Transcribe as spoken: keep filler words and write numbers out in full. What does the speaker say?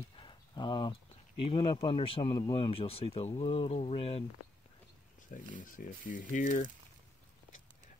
Uh, even up under some of the blooms, you'll see the little red. So you can see a few here.